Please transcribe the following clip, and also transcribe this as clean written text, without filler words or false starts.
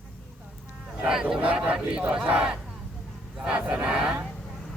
จะจงรักภักดีต่อชาติ ศาสนา